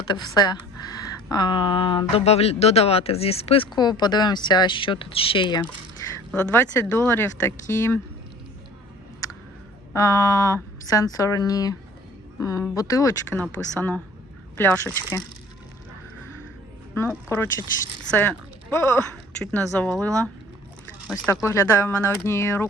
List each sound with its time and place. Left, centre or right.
0.0 s speech: centre
6.0 s a sound: centre
6.3 s speech: centre
9.9 s speech: centre
16.9 s speech: centre